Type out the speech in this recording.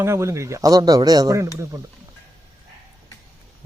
മാങ്ങ പോലും കഴിക്കാം. അതുണ്ട് എവിടെയാ അത്? ഇവിടെ ഉണ്ട്, ഇവിടെ ഉണ്ട്.